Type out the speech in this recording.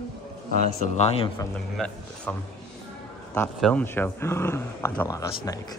It's a lion from that film show. I don't like that snake.